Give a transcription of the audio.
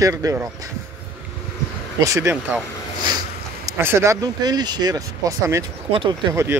Da Europa Ocidental. A cidade não tem lixeira, supostamente por conta do terrorismo.